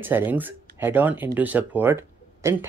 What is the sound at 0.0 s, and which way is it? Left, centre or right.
Speech, centre.